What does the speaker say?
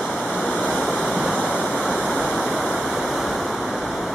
(no speech)